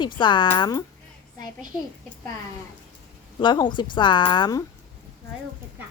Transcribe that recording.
13 ใส่ไปอีก10 บาท 163 163